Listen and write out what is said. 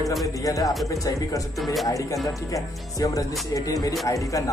Real है, आप यहाँ पे चेक भी कर सकते हो मेरी आईडी के अंदर, ठीक है। शिवम रजनीश 18 मेरी आईडी का नाम।